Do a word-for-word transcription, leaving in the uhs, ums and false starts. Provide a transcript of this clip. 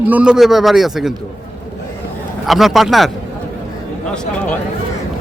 নুন্নবী ব্যাপারই আছে কিন্তু। আপনার পার্টনার?